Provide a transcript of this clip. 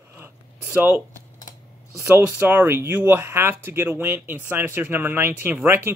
So sorry, you will have to get a win in Sign Up Series number 19, Wrecking